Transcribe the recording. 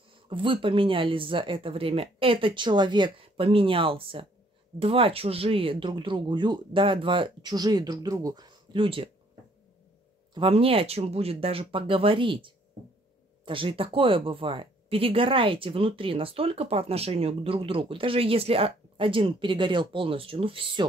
Вы поменялись за это время. Этот человек поменялся. Два чужие друг другу, да, два чужие друг другу люди. Вам не о чем будет даже поговорить. Даже и такое бывает. Перегораете внутри настолько по отношению к друг другу. Даже если один перегорел полностью, ну все.